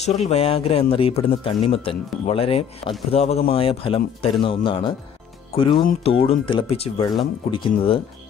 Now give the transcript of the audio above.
Natural Viagra എന്നറിയപ്പെടുന്ന തണ്ണിമത്തൻ വളരെ അത്ഭുതാവഹമായ ഫലം തരുന്ന ഒന്നാണ്. കുരുവും തോടും തിളപ്പിച്ച് വെള്ളം കുടിക്കുന്നത്.